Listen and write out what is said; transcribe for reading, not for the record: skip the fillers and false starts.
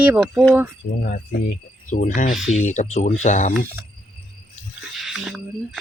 บ่ปู่ 054 054 กับ 03 0